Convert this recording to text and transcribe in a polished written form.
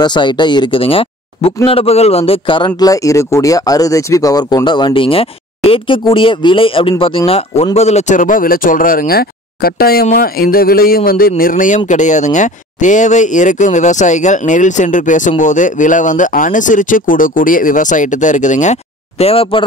விவசாயிட்ட இருக்குதுங்க. புக் நடப்புகள் வந்து கரண்ட்ல இருக்கக்கூடிய 60 HP power கொண்ட வண்டிங்க. கேட்கக்கூடிய விலை அப்படின்னு பார்த்தீங்கன்னா 9 லட்சம் ரூபாய் விலை சொல்கிறாருங்க. கட்டாயமாக இந்த விலையும் வந்து நிர்ணயம் கிடையாதுங்க. தேவை இருக்கும் விவசாயிகள் நேரில் சென்று பேசும்போது விலை வந்து அனுசரித்து கூடக்கூடிய விவசாயிட்டு தான் இருக்குதுங்க. தேவைப்படுற.